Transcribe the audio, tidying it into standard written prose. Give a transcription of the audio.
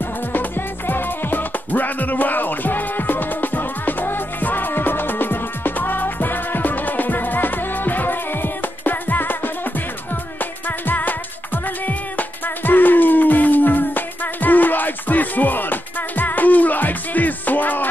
Round and around. Who likes this one? Who likes this one?